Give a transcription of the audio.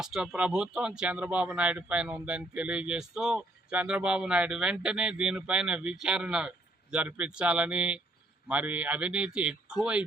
రాష్ట్ర ప్రభుత్వం చంద్రబాబు నాయుడు పైన ఉందని తెలియజేస్తూ, చంద్రబాబు నాయుడు వెంటనే దీనిపైన విచారణ జరిపించాలని, మరి అవినీతి ఎక్కువై.